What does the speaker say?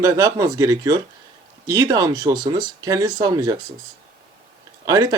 Ne yapmanız gerekiyor? İyi de almış olsanız kendinizi salmayacaksınız. Ayrıca